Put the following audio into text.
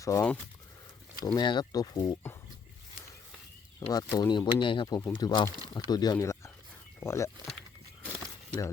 สอง ตัวแม่กับตัวผู้ แต่ว่าตัวนี้บ่ใหญ่ครับผม ผมถือเอาตัวเดียวนี่ละ พอแล้ว